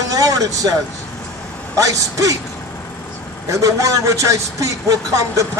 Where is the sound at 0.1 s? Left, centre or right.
Right.